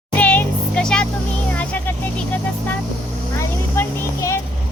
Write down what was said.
Friends, कशा तुम्ही? आशा करते ठीकच असतात आणि मी पण ठीक आहे.